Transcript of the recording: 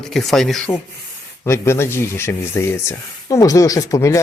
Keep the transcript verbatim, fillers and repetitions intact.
Такий файний шов, воно якби надійніше, мені здається. Ну, можливо, щось помиляю.